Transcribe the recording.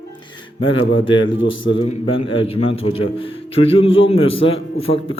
Merhaba değerli dostlarım, ben Ercüment Hoca. Çocuğunuz olmuyorsa ufak bir